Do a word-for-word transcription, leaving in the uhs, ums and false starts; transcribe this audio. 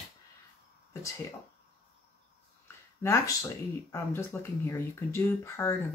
the tail. And actually, I'm just looking here, you can do part of